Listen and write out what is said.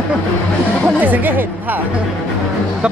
ดิฉันก็เห็นค่ะ